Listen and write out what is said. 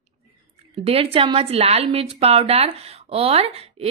1.5 चम्मच लाल मिर्च पाउडर और